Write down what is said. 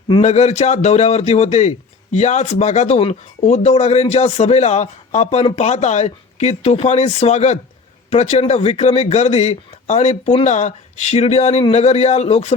नगरच्या दौऱ्यावरती होते. याच भागातून उद्धव ठाकरेंच्या सभेला आपण पाहताय की तुफानी स्वागत, प्रचंड विक्रमी गर्दी आणि पुन्हा शिर्डी आणि नगर या लोकसभा.